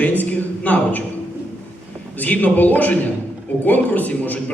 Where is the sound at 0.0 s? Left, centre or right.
Left.